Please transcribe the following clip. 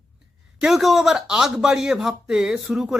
কেউ কেউ আবার আগ বাড়িয়ে ভাবতে শুরু করে।